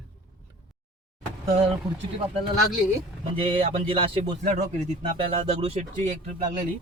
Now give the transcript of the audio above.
तर पुढची ट्रिप आपल्याला लागली, म्हणजे आपण जी लास्ट भोसला ड्रॉप केली, तिथनं आपल्याला दगडूशेठची एक ट्रिप लागलेली.